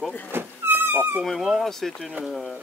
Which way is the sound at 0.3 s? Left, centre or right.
Right.